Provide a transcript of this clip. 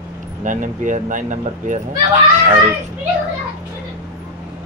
9 ampere 9 number pair है। और एक।